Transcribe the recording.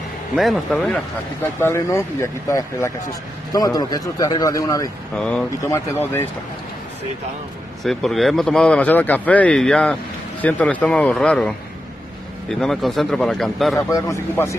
Menos, tal vez. Mira, aquí está el Tylenol y aquí está la gaseosa. Tómate lo que esto te arregla de una vez. Oh. Y tómate dos de estas. Sí, porque hemos tomado demasiado café y ya siento el estómago raro. Y no me concentro para cantar. Ya puedes conseguir un vasito.